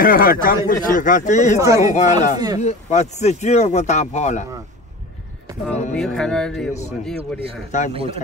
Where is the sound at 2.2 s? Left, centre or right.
Centre.